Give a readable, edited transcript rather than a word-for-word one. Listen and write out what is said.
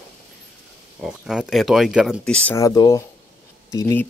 At ito ay garantisado.